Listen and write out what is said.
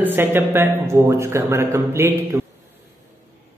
Setup है वो हो चुका है हमारा कंप्लीट।